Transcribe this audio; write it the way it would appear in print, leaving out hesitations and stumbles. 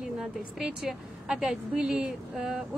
На этой встрече опять были.